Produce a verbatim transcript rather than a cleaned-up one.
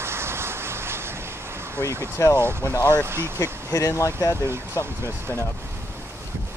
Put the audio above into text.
Well, you could tell when the R F D kick hit in like that, there was, something's gonna spin up.